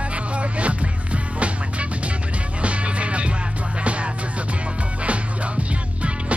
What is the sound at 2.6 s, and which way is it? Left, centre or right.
Music, right.